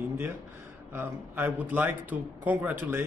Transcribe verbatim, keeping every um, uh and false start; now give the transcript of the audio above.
India. Um, I would like to congratulate.